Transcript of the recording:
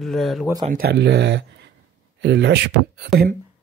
الوضع نتاع العشب مهم.